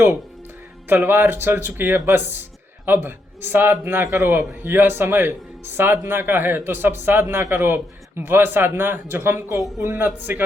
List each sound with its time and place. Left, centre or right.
0.9 s a man's voice: right
9.6 s a woman's voice: centre
9.8 s speech: right
10.2 s speech: right